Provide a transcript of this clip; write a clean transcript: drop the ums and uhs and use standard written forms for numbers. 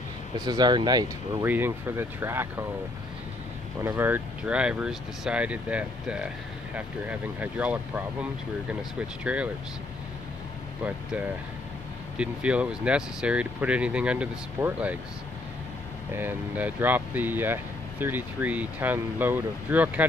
This is our night. We're waiting for the Trackhoe. One of our drivers decided that after having hydraulic problems, we were going to switch trailers. But didn't feel it was necessary to put anything under the support legs. And dropped the 33-ton load of drill